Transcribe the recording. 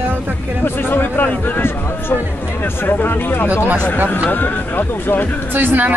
Tak Vůbec nejsou vypraný, to jsou srovnaný a Jo, to máš pravdu. Já to vzal. Což znamená,